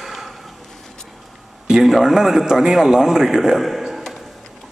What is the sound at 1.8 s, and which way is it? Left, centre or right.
A man's voice, centre.